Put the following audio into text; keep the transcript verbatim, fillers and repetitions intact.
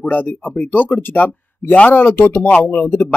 கூடாது. அப்படி தோக்கடிச்சுட்டா யாரால தோத்துமோ அவங்கள வந்துட்டு.